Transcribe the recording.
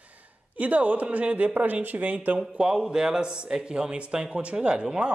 E da outra no gene D, para a gente ver então qual delas é que realmente está em continuidade. Vamos lá?